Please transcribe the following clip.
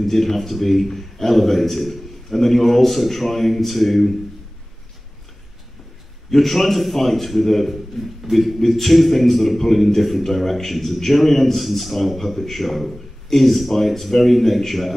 Did have to be elevated. And then you're also trying to fight with two things that are pulling in different directions. A Gerry Anderson style puppet show is by its very nature